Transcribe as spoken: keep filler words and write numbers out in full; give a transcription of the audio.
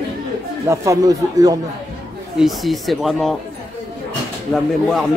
La fameuse urne. Ici, c'est vraiment la mémoire.